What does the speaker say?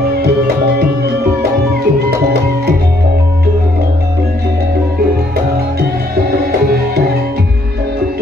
(no speech)